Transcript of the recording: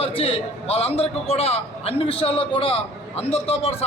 వాళ్ళందరికీ కూడా అన్ని విషయాల్లో కూడా అందరితో పాటు.